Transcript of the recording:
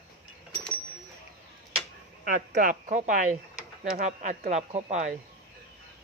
อัดกลับเข้าไปนะครับ อัดกลับเข้าไป